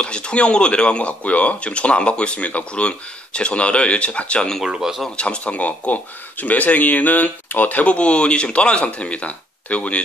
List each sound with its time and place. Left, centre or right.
0.0 s speech: left
4.6 s speech: centre
5.1 s speech: left